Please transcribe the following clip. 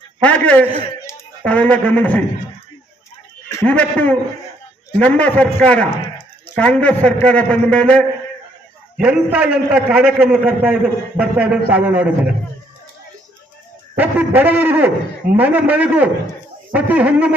ಹಾಗೆ ತಾವೆಲ್ಲ ಗಮನಿಸಿ, ಇವತ್ತು ನಮ್ಮ ಸರ್ಕಾರ, ಕಾಂಗ್ರೆಸ್ ಸರ್ಕಾರ ಬಂದ ಮೇಲೆ ಎಂತ ಎಂತ ಕಾರ್ಯಕ್ರಮ ಬರ್ತಾ ಇದೆ ಅಂತ ತಾವೇ ನೋಡಿದ್ದೀರ. ಪ್ರತಿ ಬಡವರಿಗೂ, ಮನೆ ಮನೆಗೂ, ಪ್ರತಿ ಹೆಣ್ಣು.